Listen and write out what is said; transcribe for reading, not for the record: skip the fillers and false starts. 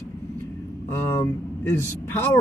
is powerful.